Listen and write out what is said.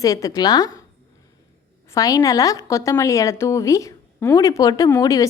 சேர்த்துக்கலாம். ஃபைனலாக கொத்தமல்லி இலை தூவி மூடி போட்டு மூடி.